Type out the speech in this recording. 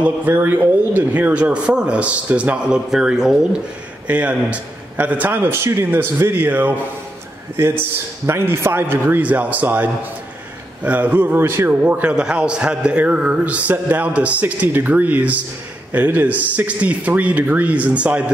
Look very old, and here's our furnace, does not look very old. And at the time of shooting this video, it's 95 degrees outside. Whoever was here working on the house had the air set down to 60 degrees, and it is 63 degrees inside.